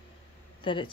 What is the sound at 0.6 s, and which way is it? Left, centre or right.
Speech, centre.